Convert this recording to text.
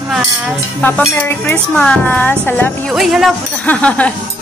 Papa, Merry Christmas. I love you. Uy, hello.